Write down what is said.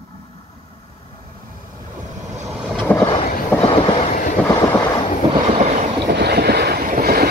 (no speech)